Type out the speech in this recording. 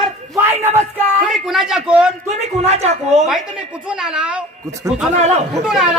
बाई नमस्कार. तुम्ही कुणाच्या कोण? तुम्ही कुणाच्या कोण? बाई, तुम्ही कुठून आलाव? कुठून आला? कुठून आला?